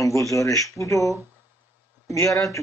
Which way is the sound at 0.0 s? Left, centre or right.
Left.